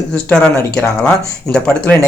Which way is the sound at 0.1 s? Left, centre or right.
Centre.